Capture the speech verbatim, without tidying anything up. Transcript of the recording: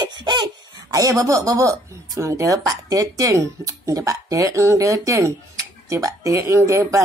Ayo bobok, bobok. Depak dedeng, depak dedeng, dedeng. Depak dedeng, depak.